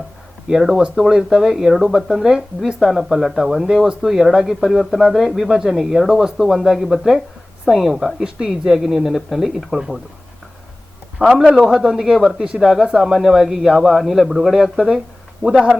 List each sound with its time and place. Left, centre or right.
0.4 s speech: centre
11.2 s a man's voice: left
11.6 s speech: centre